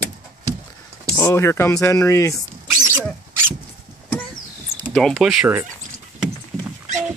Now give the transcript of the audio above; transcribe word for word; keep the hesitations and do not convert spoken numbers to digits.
Oh, here comes Henry. Don't push her.